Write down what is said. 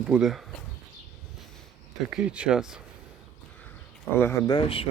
Буде такий час. Але гадаю, що